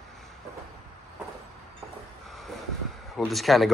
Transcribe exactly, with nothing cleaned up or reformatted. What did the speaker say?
We'll just kind of go.